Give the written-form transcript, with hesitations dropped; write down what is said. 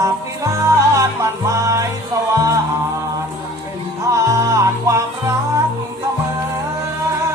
บนิรันดร์มันหมายสว่างเป็นทาสความรักเสมอ